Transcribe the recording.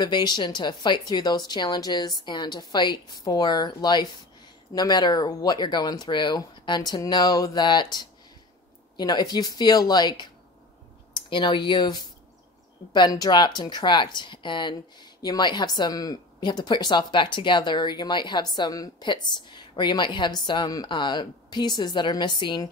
Motivation to fight through those challenges and to fight for life no matter what you're going through, and to know that, if you feel like, you've been dropped and cracked and you might have some, you have to put yourself back together, you might have some pits or you might have some pieces that are missing.